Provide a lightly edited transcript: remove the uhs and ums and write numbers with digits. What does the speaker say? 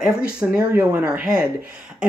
Every scenario in our head, and